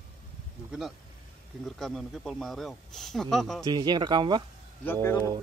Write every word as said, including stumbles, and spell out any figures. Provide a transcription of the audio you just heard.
Yo ki nak ngrekam ngono ki pol mareo. Hmm, di iki rekam apa? Ya. Oh.